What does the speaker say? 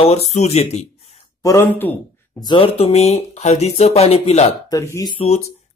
सूज येते. परंतु जर तुम्ही हळदीचं पाणी पिलात तर ही सूज